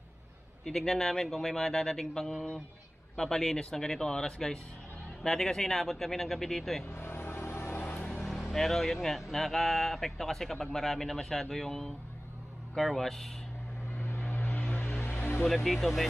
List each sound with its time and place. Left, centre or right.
0.7 s speech: centre
6.8 s vehicle: left
7.8 s vehicle: left
8.1 s speech: centre
13.9 s vehicle: left
14.8 s music: left
15.4 s speech: centre